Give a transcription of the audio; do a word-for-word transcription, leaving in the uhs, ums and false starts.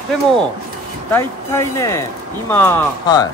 でも大体ね、今、はい。